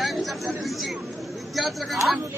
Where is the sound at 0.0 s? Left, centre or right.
Centre.